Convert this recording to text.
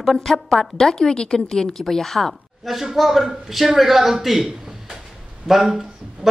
Ban thep pat da kiwei ki kyntien kiba ïahap. Nga shu kwah ban shim ïa ka lad ka lynti ban